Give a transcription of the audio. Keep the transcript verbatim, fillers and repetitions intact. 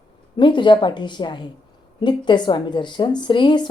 मी तुझ्या पाठीशी आहे. नित्य स्वामी दर्शन. श्री.